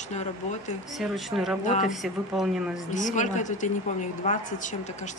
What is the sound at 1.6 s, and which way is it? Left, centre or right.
Speech, left.